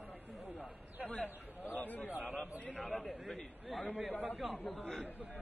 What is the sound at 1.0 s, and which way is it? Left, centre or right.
Speech, centre.